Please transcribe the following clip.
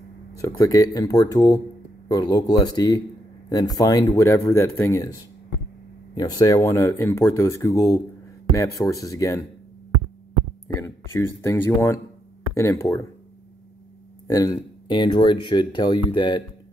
So click Import Tool, go to LocalSD, and then find whatever that thing is. You know, say I want to import those Google Map sources again. You're going to choose the things you want and import them. And Android should tell you that